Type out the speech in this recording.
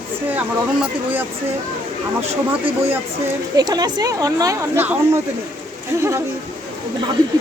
আছে, আমার অনন্যাতে বই আছে, আমার শোভাতে বই আছে। এখানে আছে অন্যয়? না, অন্যতে নেই। ভাবির।